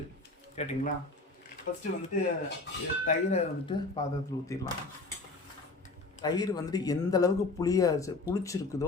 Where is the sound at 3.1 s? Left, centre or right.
Left.